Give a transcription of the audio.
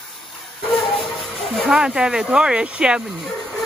你看在外多少人羡慕你。